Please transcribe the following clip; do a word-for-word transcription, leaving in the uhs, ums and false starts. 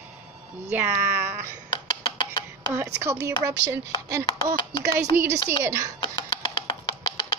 Yeah. Uh, it's called The Eruption, and oh, you guys need to see it.